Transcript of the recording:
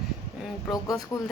Pragya school.